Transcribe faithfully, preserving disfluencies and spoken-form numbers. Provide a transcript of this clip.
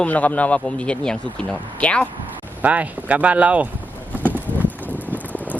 มนะครับเนาะว่าผมจะเฮ็ดอหย่างสู้กินเนาะแก้ว ไปกลับบ้านเรา